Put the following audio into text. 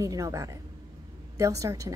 Need to know about it. They'll start to know.